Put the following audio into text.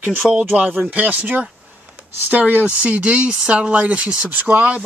Control, driver and passenger. Stereo CD, satellite if you subscribe.